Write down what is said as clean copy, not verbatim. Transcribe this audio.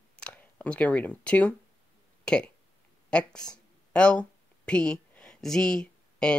I'm just going to read them. 2, K, X, L, P, Z, N,